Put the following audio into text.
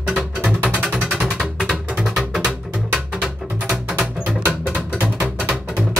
(no speech)